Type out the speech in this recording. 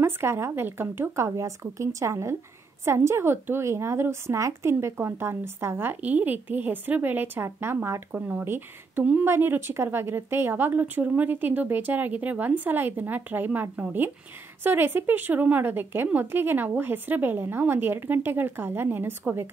ನಮಸ್ಕಾರ, welcome to Kavya's cooking channel. ಸಂಜೆ ಹೊತ್ತು ಏನಾದರೂ ಸ್ನ್ಯಾಕ್ ತಿನ್ನಬೇಕು ಅಂತ ಅನ್ನಿಸ್ದಾಗ ಈ ರೀತಿ ಹೆಸರುಬೇಳೆ ಚಾಟ್ನ ಮಾಡ್ಕೊಂಡು ನೋಡಿ, ತುಂಬಾ ರುಚಿಕರವಾಗಿರುತ್ತೆ. ಯಾವಾಗಲೂ ಚುರುಮುರಿ ತಿಂದು ಬೇಜಾರಾಗಿದ್ದರೆ ಒಂದು ಸಲ ಇದನ್ನು ಟ್ರೈ ಮಾಡಿ ನೋಡಿ. ಸೊ ರೆಸಿಪಿ ಶುರು ಮಾಡೋದಕ್ಕೆ ಮೊದಲಿಗೆ ನಾವು ಹೆಸರುಬೇಳೆನ ಒಂದು 2 ಗಂಟೆಗಳ ಕಾಲ ನೆನೆಸ್ಕೋಬೇಕಾಗುತ್ತೆ.